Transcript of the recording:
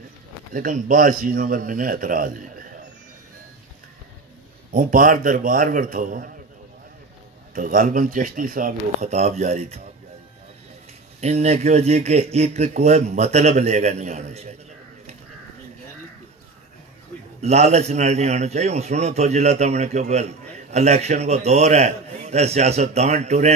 लेकिन बाज़ चीज़ों पर मैंने एतराज़ भी है। हूँ पार दरबार पर थो तो गालबन चिश्ती साहब को खिताब जारी थो, इनने क्यों जी कि इत कोई मतलब लेगा नहीं आना चाहिए, लालच नाल नहीं आना चाहिए। हूँ सुनो थो जिला तमने क्योंकि इलेक्शन को दौर है ते सियासतदान टुरे।